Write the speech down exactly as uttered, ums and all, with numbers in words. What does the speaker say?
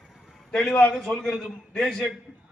தெளிவாக சொல்கிறது தேசிய.